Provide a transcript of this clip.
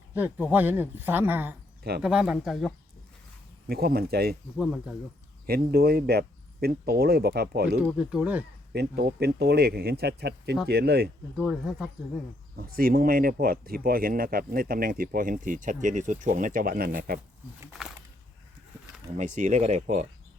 เลขตัวพ่อเห็นนี่35 ครับ แต่ว่ามั่นใจอยู่ มีความมั่นใจ มีความมั่นใจอยู่ เห็นโดยแบบเป็นโตเลยบอกครับพ่อหรือ เป็นตัวเป็นตัวเลย เป็นโตเป็นโตเลขให้เห็นชัดๆเจนๆเลย เป็นตัวเลยชัดเจนเลย สี่เมืองไม่เนี่ยพ่อที่พ่อเห็นนะครับในตำแหน่งที่พ่อเห็นที่ชัดเจนที่สุดช่วงในจังหวะนั้นนะครับเอาไม่สี่เลยก็ได้พ่อ